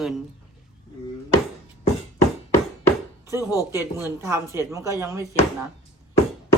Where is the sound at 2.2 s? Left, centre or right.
Centre.